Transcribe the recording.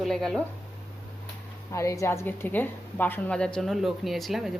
চলে গেল। আর এই যে আজকের থেকে বাসন মাজার জন্য লোক নিয়েছিলাম, এই যে।